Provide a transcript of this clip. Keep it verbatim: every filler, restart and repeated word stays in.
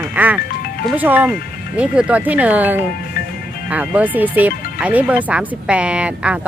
อ่ะคุณผู้ชมนี่คือตัวที่หนึ่ง อ่ะเบอร์ สี่สิบ อันนี้เบอร์ สามสิบแปดอ่ะ